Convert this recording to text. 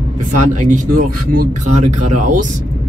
Wir fahren eigentlich nur noch schnurgerade geradeaus.